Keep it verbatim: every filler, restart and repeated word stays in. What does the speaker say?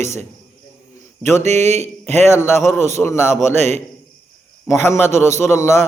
হয়েছে। যদি হে আল্লাহর রসুল না বলে মোহাম্মদ রাসুলুল্লাহ।